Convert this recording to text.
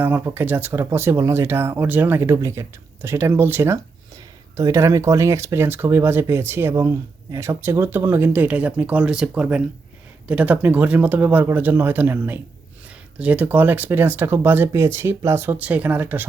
আমার পক্ষে জাজ করা পসিবল না যে এটা অরিজিনাল নাকি ডুপ্লিকেট, তো সেটা আমি বলছি না। তো এটার আমি কলিং এক্সপিরিয়েন্স খুবই বাজে পেয়েছি এবং সবচেয়ে গুরুত্বপূর্ণ কিন্তু এটাই যে আপনি কল রিসিভ করবেন, তো এটা তো আপনি ঘড়ির মতো ব্যবহার করার জন্য হয়তো নেন নাই। তো যেহেতু কল এক্সপিরিয়েন্সটা খুব বাজে পেয়েছি, প্লাস হচ্ছে এখানে আরেকটা।